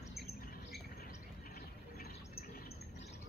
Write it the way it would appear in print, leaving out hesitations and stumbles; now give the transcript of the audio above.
(no speech)